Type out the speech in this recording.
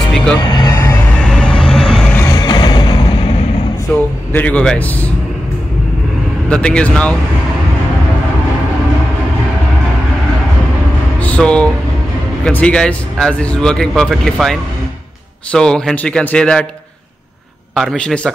Speaker. So there you go guys, the thing is now. So you can see guys, as this is working perfectly fine. So hence we can say that our mission is successful.